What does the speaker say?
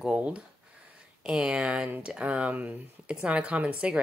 Gold, and it's not a common cigarette.